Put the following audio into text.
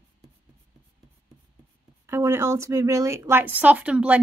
I want it all to be really like soft and blended.